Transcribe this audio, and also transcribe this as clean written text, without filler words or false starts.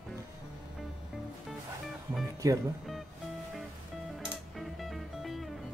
A mano izquierda.